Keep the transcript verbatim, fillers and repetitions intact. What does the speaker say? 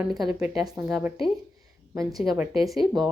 అన్ని కలిపి పెట్టేస్తాం కాబట్టి మంచిగా పట్టేసి బాగుంటుంది.